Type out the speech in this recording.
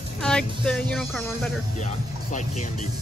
I like the unicorn one better. Yeah, it's like candy.